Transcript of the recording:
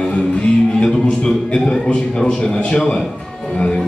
И я думаю, что это очень хорошее начало.